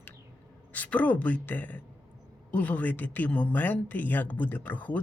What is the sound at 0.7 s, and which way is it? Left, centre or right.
Speech, left.